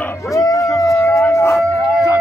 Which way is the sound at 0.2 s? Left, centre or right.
Left.